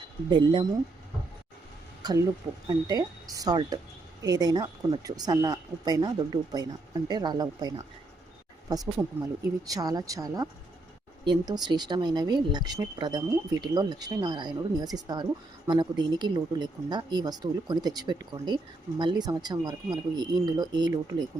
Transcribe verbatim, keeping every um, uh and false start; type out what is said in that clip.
బెల్లము, కల్లుప్పు అంటే సాల్ట్ ఏదైనా కొనొచ్చు, సన్న ఉప్పైనా దొడ్డు ఉప్పైనా అంటే రాళ్ళ ఉప్పైనా, పసుపు కుంకుమలు. ఇవి చాలా చాలా ఎంతో శ్రేష్టమైనవి, లక్ష్మీప్రదము. వీటిల్లో లక్ష్మీనారాయణుడు నివసిస్తారు. మనకు దేనికి లోటు లేకుండా ఈ వస్తువులు కొని తెచ్చిపెట్టుకోండి. మళ్ళీ సంవత్సరం వరకు మనకు ఇందులో ఏ లోటు లేకుండా.